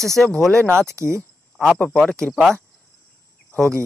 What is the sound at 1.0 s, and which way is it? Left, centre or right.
Speech, right.